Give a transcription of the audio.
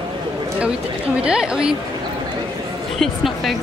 Can we do it? Are we? It's not focusing.